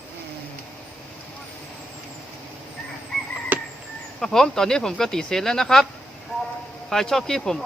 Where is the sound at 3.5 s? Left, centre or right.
Right.